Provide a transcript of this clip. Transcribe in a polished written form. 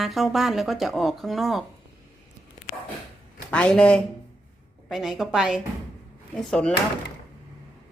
เข้าบ้านแล้วก็จะออกข้างนอก ไปเลย ไปไหนก็ไป ไม่สนแล้ว